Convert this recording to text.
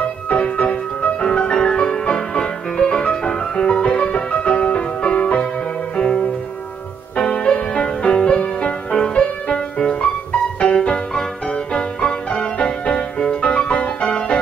(no speech)